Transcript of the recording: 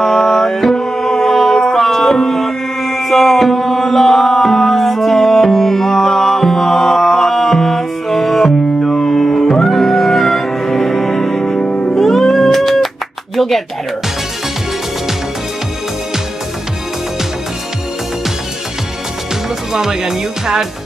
Mi, fa, sol, la, si, do, fa, sol, do. You'll get better. This is Miss Lozano again. You've had